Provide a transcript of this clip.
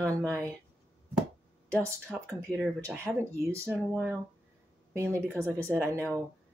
On my desktop computer, which I haven't used in a while, mainly because, like I said, I know